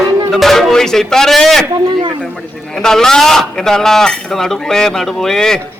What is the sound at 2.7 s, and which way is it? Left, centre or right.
A man's voice, centre.